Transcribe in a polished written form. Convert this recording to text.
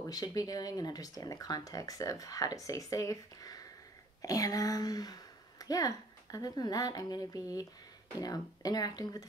We should be doing and understand the context of how to stay safe. And yeah, other than that, I'm going to be, interacting with the